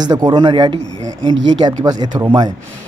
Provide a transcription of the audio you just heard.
The coronary artery and ये क्या आपके पास एथेरोमा है।